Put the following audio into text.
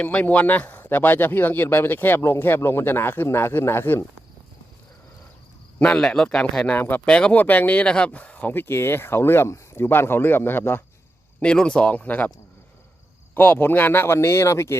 ไม่ม้วนนะแต่ใบจะพี่สังเกตใบมันจะแคบลงแคบลงมันจะหนาขึ้นหนาขึ้นหนาขึ้น นั่นแหละลดการคายน้ำครับแปลงข้าวโพดแปลงนี้นะครับ ของพี่เก๋เขาเลื่อมอยู่บ้านเขาเลื่อมนะครับเนาะ นี่รุ่น2นะครับ ก็ผลงานณวันนี้เนาะพี่เก๋